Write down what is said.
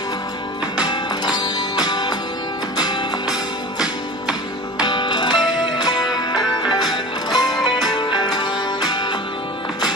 (no speech)